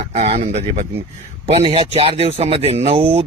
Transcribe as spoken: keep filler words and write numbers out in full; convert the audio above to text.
आनंदाची बातमी. पण ह्या चार दिवसामध्ये नऊ.